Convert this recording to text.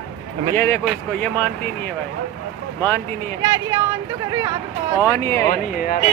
ये देखो इसको, ये मानती नहीं है भाई, मानती नहीं है यार। ये ऑन तो करो, यहाँ पे ऑन ही है, ऑन ही है यार।